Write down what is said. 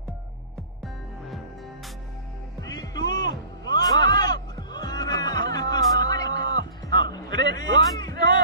3, 2, 1. Ready? 1, 2.